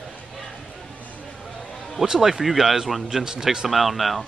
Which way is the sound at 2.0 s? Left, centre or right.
Centre.